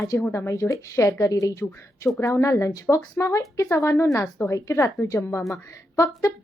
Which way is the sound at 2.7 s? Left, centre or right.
Left.